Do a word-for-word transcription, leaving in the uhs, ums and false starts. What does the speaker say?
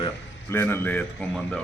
ಪ್ಲೇನಲ್ಲಿ ಎತ್ಕೊಂಬಂದು.